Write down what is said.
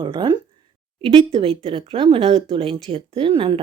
இடித்து வைத்திருக்கிற மிளகுத்தூளையும் சேர்த்து நன்றாக.